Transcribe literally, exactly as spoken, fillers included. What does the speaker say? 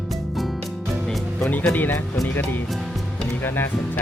นี่ตัวนี้ก็ดีนะ ตัวนี้ก็ดี ตัวนี้ก็น่าสนใจ